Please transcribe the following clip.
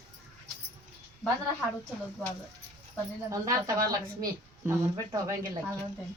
ಬಂದ್ರ ಹಾಡು ಚಲೋ ಅದು ಬರ್ಲಿಲ್ಲ. ಬಂದಾಳ ತಗೋ ಲಕ್ಷ್ಮಿ, ನಮ್ಮನ್ ಬಿಟ್ಟು ಹೋಗಂಗಿಲ್ಲ ಆಕಿ. ಅದಂತೇನೆ.